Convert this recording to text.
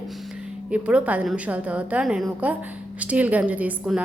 ఇప్పుడు 10 నిమిషాల తర్వాత నేను ఒక స్టీల్ గంజి తీసుకున్నాను.